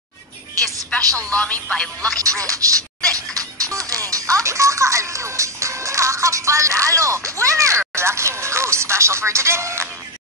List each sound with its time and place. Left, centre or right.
1.1 s speech: centre
2.1 s speech: right
3.2 s music: right
7.9 s speech: right